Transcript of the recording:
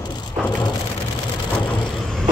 (no speech)